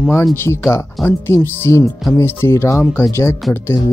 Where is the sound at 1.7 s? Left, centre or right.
Left.